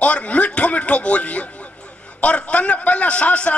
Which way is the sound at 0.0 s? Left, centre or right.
Left.